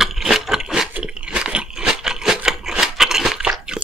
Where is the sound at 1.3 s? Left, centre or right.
Centre.